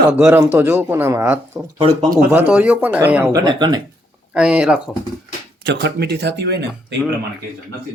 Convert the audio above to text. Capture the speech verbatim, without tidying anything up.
આ ગરમ તો જો, પણ આમ હાથ તો થોડુંક પંખો ઊભા તો રહ્યો, પણ અહીંયા ઊભા. કને કને અહીંયા રાખો. જો ખટમીઠી થતી હોય ને તો એ પ્રમાણે કહેજો, નથી.